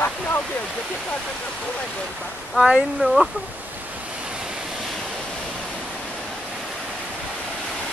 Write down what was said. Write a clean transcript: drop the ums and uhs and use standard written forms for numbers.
Now, girl, get your car and go my gun back. I know.